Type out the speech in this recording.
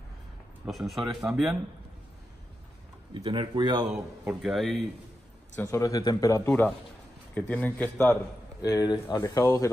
Los sensores también. Y tener cuidado porque hay sensores de temperatura que tienen que estar alejados de